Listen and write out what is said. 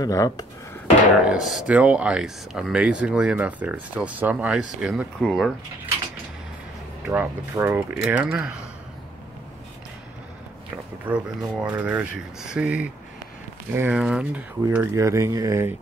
It up. There is still ice. Amazingly enough, there is still some ice in the cooler. Drop the probe in. Drop the probe in the water there, as you can see. And we are getting a